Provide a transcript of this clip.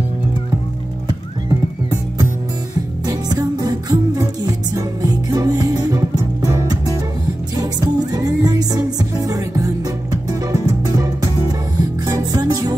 Takes combat gear to make a man. Takes more than a license for a gun. Confront your